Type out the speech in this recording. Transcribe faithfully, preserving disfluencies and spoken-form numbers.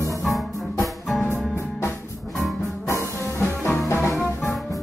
(no speech)